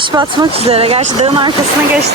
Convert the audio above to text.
Batmak üzere. Gerçi dağın arkasına geçti.